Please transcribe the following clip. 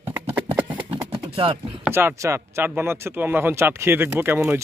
চাট। চাট চাট চাট বানাচ্ছে, তো আমরা এখন চাট খেয়ে দেখবো কেমন হয়েছে।